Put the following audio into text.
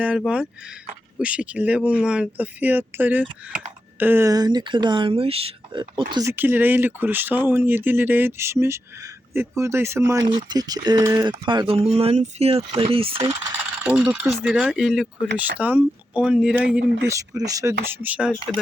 Var. Bu şekilde bunlar da fiyatları ne kadarmış? 32 lira 50 kuruştan 17 liraya düşmüş. Evet, burada ise manyetik, pardon, bunların fiyatları ise 19 lira 50 kuruştan 10 lira 25 kuruşa düşmüş arkadaşlar.